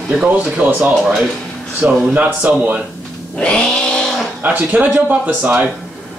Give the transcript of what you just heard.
Your goal is to kill us all, right? So, not someone. Actually, can I jump off the side?